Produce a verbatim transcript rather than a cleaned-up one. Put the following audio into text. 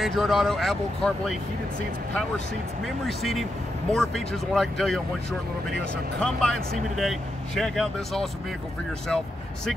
Android Auto, Apple CarPlay, heated seats, power seats, memory seating, more features than what I can tell you in one short little video. So come by and see me today. Check out this awesome vehicle for yourself.